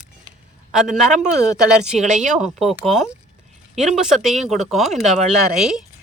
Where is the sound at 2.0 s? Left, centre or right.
Right.